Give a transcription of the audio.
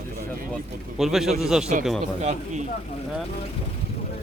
Po 20 zł za sztukę ma pan.